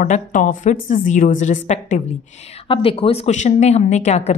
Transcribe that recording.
Product of its zeros respectively. अब देखो इस क्वेश्चन में हमने क्या करना।